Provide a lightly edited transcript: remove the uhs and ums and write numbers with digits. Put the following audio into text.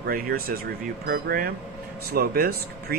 Right here says review program, slow bisque, pre.